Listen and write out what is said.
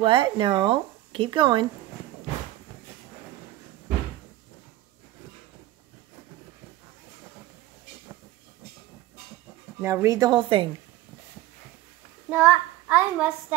What? No. Keep going. Now read the whole thing. No, I messed